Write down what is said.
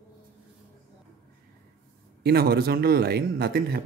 In a horizontal line, nothing happens.